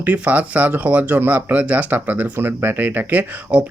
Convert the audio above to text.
fast charge হওয়ার জন্য আপনারা জাস্ট আপনাদের ফোনের ব্যাটারিটাকে